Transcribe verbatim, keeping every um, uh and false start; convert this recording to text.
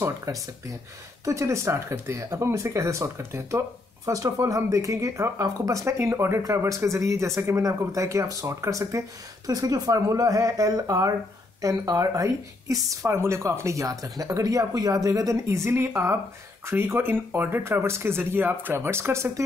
Sort कर सकते हैं। तो चलिए स्टार्ट करते हैं। अब हम इसे कैसे सॉर्ट करते हैं। तो first of all हम देखेंगे, आपको बस ना in order traverse के जरिए, जैसा कि मैंने आपको बताया कि आप सॉर्ट कर सकते हैं। तो इसका जो फार्मूला है L R N R I, इस फार्मूले को आपने याद रखना है। अगर ये आपको याद रहेगा then easily आप ट्री को in order traverse के जरिए आप ट्रेवर्स कर सकते हैं।